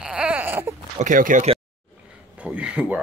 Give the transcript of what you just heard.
Okay. Pull you.